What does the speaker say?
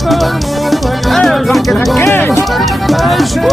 Todo mundo vai gritar junto comigo.